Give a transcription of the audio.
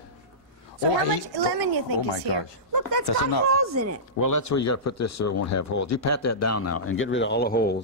So how much lemon you think is here? Gosh. Look, that's got holes in it. Well, that's where you got to put this so it won't have holes. You pat that down now and get rid of all the holes.